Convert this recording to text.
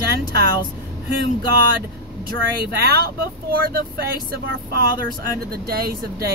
Gentiles, whom God drave out before the face of our fathers under the days of David.